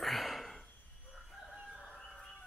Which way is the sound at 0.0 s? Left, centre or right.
Centre.